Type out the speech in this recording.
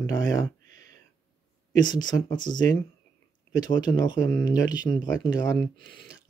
Von daher ist interessant mal zu sehen. Wird heute noch im nördlichen Breitengraden.